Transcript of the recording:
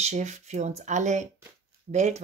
Shift für uns alle weltweit.